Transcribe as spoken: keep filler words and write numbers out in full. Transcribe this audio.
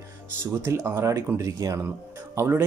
സുഖത്തിൽ ആറാടിക്കൊണ്ടിരിക്കുകയാണെന്ന്. അവളുടെ.